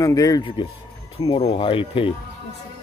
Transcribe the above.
내일 주겠어. Tomorrow I'll pay.